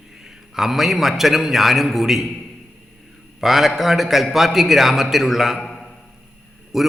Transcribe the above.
അമ്മയും അച്ഛനും ഞാനും കൂടി പാലക്കാട് കൽപ്പാത്തി ഗ്രാമത്തിലുള്ള ഒരു